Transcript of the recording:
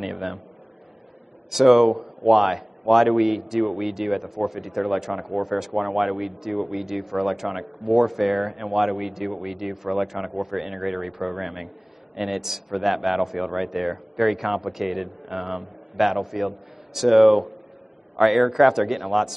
Of them. So why? Why do we do what we do at the 453rd Electronic Warfare Squadron? Why do we do what we do for electronic warfare? And why do we do what we do for electronic warfare integrated reprogramming? And it's for that battlefield right there. Very complicated battlefield. So our aircraft are getting a lot